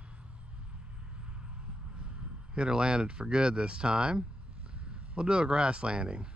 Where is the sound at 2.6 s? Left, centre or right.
Right.